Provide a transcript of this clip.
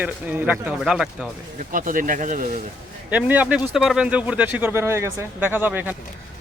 রাখতে হবে, ডাল রাখতে হবে। কতদিন রাখা যাবে এভাবে? এমনি আপনি বুঝতে পারবেন যে উপর দিয়ে শিকড় বের হয়ে গেছে, দেখা যাবে এখানে।